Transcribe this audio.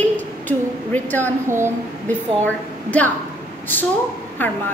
To return home before dark. So her